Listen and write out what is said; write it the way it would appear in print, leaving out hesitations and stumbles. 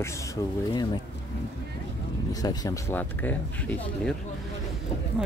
Сулы, она не совсем сладкая, 6 лир. Ну,